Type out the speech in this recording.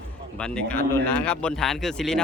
บรรยากาศล้นหลามครับ บนฐานคือสิริน